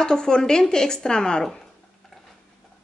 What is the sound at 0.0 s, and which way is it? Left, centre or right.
Speech, centre.